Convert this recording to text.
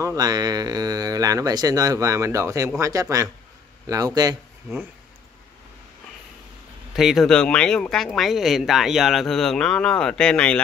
Là nó vệ sinh thôi, và mình đổ thêm cái hóa chất vào là ok. Thì thường thường các máy hiện tại giờ là thường thường nó ở trên này là.